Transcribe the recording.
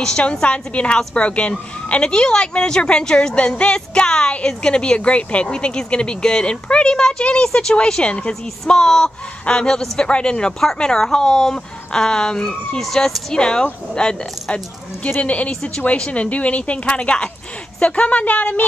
He's shown signs of being housebroken. And if you like miniature pinschers, then this guy is going to be a great pick. We think he's going to be good in pretty much any situation because he's small. He'll just fit right in an apartment or a home. He's just, you know, a get into any situation and do anything kind of guy. So come on down and meet.